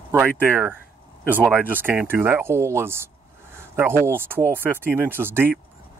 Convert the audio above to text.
Right there is what I just came to. That hole is 12, 15 inches deep.